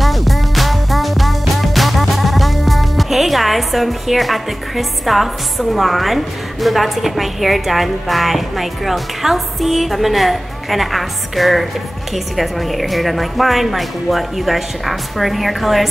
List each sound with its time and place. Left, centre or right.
0.0 s music: centre
12.1 s a woman's voice: centre